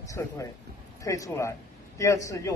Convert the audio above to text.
撤退，退出来，第二次又。